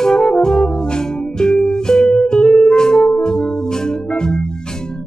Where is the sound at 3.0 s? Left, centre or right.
Left.